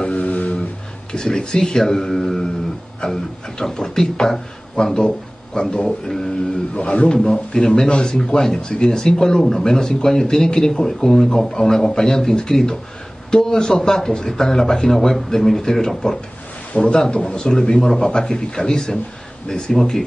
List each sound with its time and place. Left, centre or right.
0.2 s a sound: left
1.1 s speech: centre
16.7 s speech: centre